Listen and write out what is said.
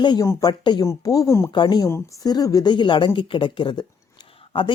இலையும் பட்டையும் பூவும் கனியும் சிறு விதையில் அடங்கி கிடக்கிறது. அதை.